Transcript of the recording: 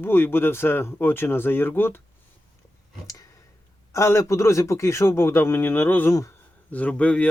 І буде все очі на заєргут. Але по дорозі, поки йшов, Бог дав мені на розум, зробив я.